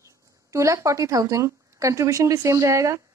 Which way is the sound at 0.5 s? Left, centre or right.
Right.